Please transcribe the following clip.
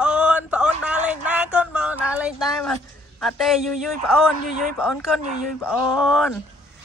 អូនប្អូនដើរលេងដែរកូនបងដើរលេងដែរមកអត់ទេយូរយូរប្អូនយូរយូរប្អូនកូនយូរយូរប្អូន។